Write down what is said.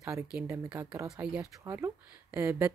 አድርጌ እንደምጋግር አሳያችኋለሁ።